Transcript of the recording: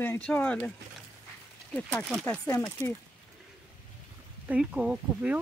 Gente, olha o que está acontecendo aqui. Tem coco, viu?